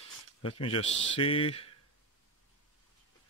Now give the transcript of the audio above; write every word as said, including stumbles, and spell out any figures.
Let me just see.